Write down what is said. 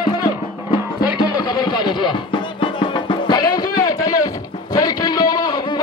Sarkin baka, barka da zuwa. Kaɗan zuwa ta nan, sarkin noma Habu.